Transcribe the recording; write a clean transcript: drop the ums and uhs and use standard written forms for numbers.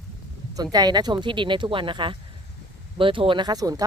สนใจนะชมที่ดินได้ทุกวันนะคะ เบอร์โทรนะคะ